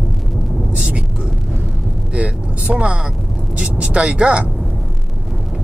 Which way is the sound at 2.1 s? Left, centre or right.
Right.